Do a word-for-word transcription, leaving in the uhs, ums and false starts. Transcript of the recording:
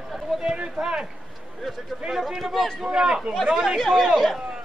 Gå der ut här! Kvinno, kvinno bak, Nora! Bra, Nico!